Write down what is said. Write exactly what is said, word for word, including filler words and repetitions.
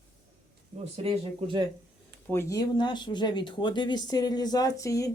Ось Рижик уже поїв наш, вже відходив із стерилізації.